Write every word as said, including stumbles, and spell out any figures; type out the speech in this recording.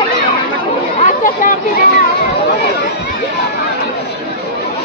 আচ্ছা।